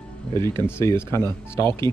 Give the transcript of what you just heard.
As you can see, it's kind of stalky.